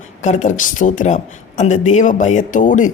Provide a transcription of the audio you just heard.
கர்த்தருக்கு ஸ்தோத்திரம். அந்த தேவ பயத்தோடு.